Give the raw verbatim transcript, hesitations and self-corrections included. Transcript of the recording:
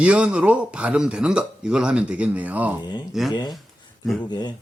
니은으로 발음되는 것, 이걸 하면 되겠네요. 예, 이게 결국에.